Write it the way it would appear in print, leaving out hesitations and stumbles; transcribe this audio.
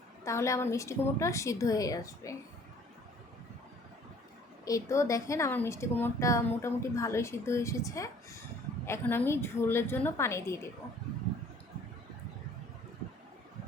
তাহলে আমার মিষ্টি কুমড়োটা সিদ্ধ হয়ে আসবে। এই তো দেখেন আমার মিষ্টি কুমড়োটা মোটামুটি ভালোই সিদ্ধ হয়ে এসেছে। এখন আমি ঝোলের জন্য পানি দিয়ে দেব।